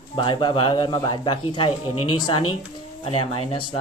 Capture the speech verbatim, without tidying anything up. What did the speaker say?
ભાગાકારમાં બાદબાકી થાય એની નિશાની અને આ માઇનસ.